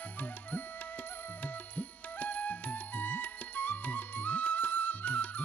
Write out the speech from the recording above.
(no speech)